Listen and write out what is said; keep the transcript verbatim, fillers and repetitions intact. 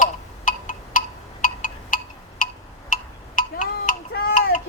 경찰.